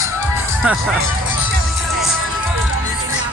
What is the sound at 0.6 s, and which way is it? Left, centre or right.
Speech, centre.